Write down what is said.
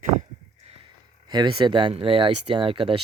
Heves eden veya isteyen arkadaşlar.